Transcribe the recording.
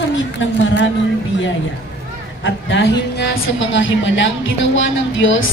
Kamit ng maraming biyaya. At dahil nga sa mga himalang ginawa ng Diyos,